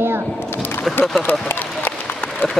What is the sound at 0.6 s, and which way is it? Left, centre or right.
Music, left.